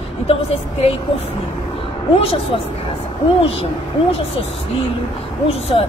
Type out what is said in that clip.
Então vocês creem e confiem. Unja suas casas, unjam seus filhos, unjam.